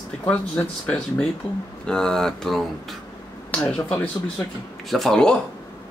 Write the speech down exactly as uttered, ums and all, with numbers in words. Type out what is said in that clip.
Tem quase duzentas espécies de maple. Ah, pronto. É, eu já falei sobre isso aqui. Já falou?